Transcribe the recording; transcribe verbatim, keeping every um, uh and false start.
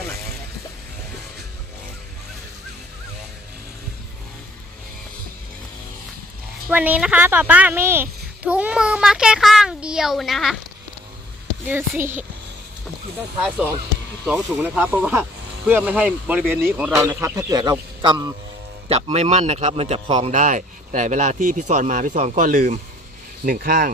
วันนี้นะคะป้าป้ามีถุงมือมาแค่ข้างเดียวนะคะ ดูสิ ต้องใช้สองสองถุงนะครับ เพราะว่าเพื่อไม่ให้บริเวณนี้ของเรานะครับ ถ้าเกิดเรากำ จับไม่มั่นนะครับ มันจะพองได้ แต่เวลาที่พี่ซอนมาพี่ซอนก็ลืม หนึ่งข้าง